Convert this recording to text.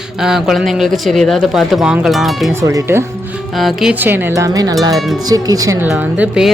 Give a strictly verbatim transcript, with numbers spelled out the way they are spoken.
குழந்தைங்களுக்கு சரி ஏதாவது பார்த்து வாங்கலாம் அப்படின்னு சொல்லிட்டு கீ செயின் எல்லாமே நல்லா இருந்துச்சு. கீ செயினில் வந்து பேர்.